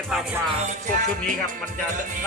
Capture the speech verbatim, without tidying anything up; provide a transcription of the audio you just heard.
ต่ำกว่าพวกชุดนี้ครับ มันจะ